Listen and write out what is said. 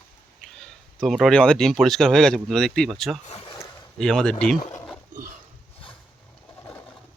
তো মোটামুটি আমাদের ডিম পরিষ্কার হয়ে গেছে বন্ধুরা, দেখতেই পাচ্ছ এই আমাদের ডিম।